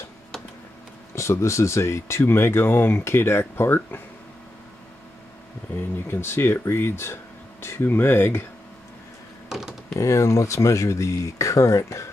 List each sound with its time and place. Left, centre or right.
1.1 s speech: left
5.8 s speech: left
9.5 s computer keyboard: centre
9.9 s speech: left